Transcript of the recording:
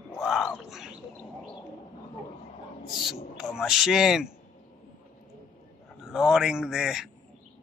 Wow. Super machine loading the.